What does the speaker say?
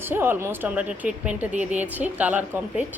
Almost আমরা এটা ট্রিটমেন্টে দিয়ে দিয়েছি, কালার কমপ্লিট।